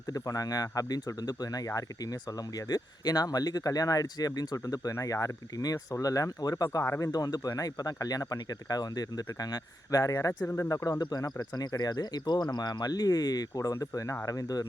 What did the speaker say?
எடுத்துகிட்டு போனாங்க அப்படின்னு சொல்லிட்டு வந்து பார்த்தீங்கன்னா யார்கிட்டயுமே சொல்ல முடியாது. ஏன்னா மல்லிக்கு கல்யாணம் ஆயிடுச்சு அப்படின்னு சொல்லிட்டு வந்து பார்த்தீங்கன்னா யாருக்கிட்டையுமே சொல்லலை. ஒரு பக்கம் அரவிந்தும் வந்து பார்த்தீங்கன்னா இப்போ தான் கல்யாணம் பண்ணிக்கிறதுக்காக வந்து இருந்துட்டு இருக்காங்க. வேறு யாராச்சும் இருந்திருந்தா கூட வந்து பார்த்தீங்கன்னா பிரச்சனையே கிடையாது. இப்போது நம்ம மல்லி கூட வந்து பார்த்தீங்கன்னா அரவிந்தும்.